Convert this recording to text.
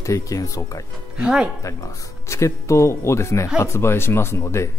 定期演奏会になります。チケットをですね、発売しますので、